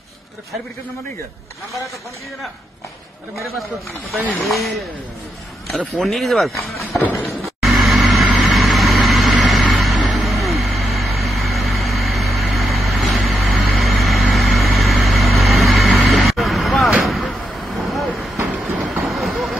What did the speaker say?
अरे fire brigade का number नहीं क्या? नंबर है तो फोन कीजिए ना। अरे मेरे पास तो पता ही नहीं। अरे फोन नहीं किसी पास?